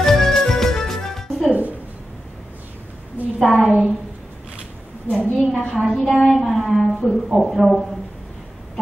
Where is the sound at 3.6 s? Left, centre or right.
Left.